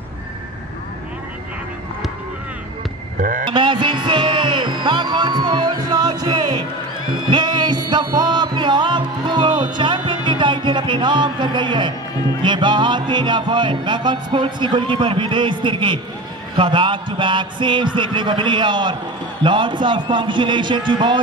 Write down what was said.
Amazing save, Macon Sports Ranchi ने इस दफा अपने आप को चैंपियन के टाइटल अपने नाम कर गई है। ये बेहतरीन एफर्ट मैकॉन स्पोर्ट्स की गोलकीपर विदेश तिर्की का back to back saves देखने को मिली है और lots of congratulation to both.